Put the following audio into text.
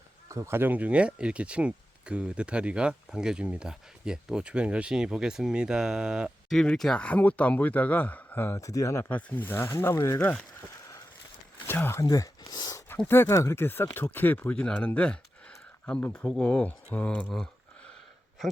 그 과정 중에 이렇게 그 느타리가 반겨줍니다. 예, 또 주변 열심히 보겠습니다. 지금 이렇게 아무것도 안 보이다가 드디어 하나 봤습니다. 한 나무에가, 자, 근데 상태가 그렇게 썩 좋게 보이진 않은데 한번 보고.